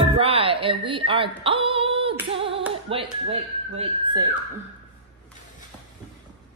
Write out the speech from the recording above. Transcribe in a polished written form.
Right, and we are all done. Wait, wait, wait, sit.